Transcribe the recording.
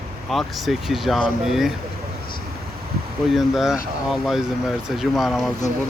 Akseki Camii. Bugün de Allah izin verirse Cuma namazını burada.